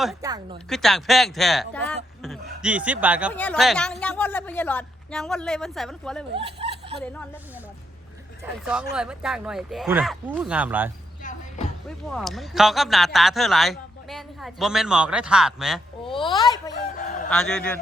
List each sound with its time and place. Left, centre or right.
0.2 s a woman's voice: centre
0.7 s a woman's voice: centre
6.3 s speech: centre
8.6 s a woman's voice: centre
11.2 s music: left
12.0 s a woman's voice: centre
16.0 s a woman's voice: centre
17.2 s a woman's voice: centre